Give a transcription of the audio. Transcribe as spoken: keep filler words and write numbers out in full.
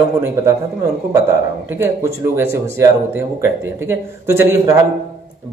को नहीं पता था तो मैं उनको बता रहा हूँ, ठीक है। कुछ लोग ऐसे होशियार होते हैं, वो कहते हैं, ठीक है। तो चलिए फिलहाल।